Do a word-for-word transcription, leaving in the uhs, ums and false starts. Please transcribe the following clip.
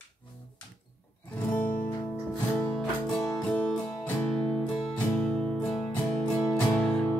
(no speech)